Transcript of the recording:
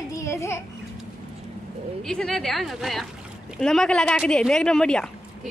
दिए थे। इसने ध्यान होता है। नमक लगा के दे, एकदम बढ़िया।